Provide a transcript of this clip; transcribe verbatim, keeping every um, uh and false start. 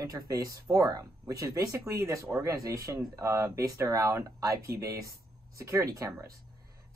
Interface Forum, which is basically this organization uh, based around I P-based security cameras.